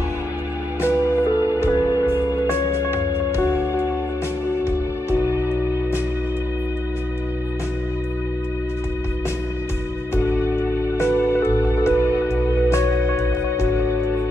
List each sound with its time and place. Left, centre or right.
0.8 s music: left
10.1 s music: left